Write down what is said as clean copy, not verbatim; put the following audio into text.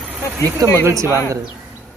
மிக்க மகிழ்ச்சி வாங்குறது.